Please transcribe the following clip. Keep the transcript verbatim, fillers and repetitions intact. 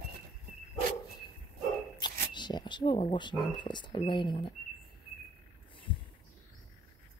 Shit, I should put my washing on before it started raining on it.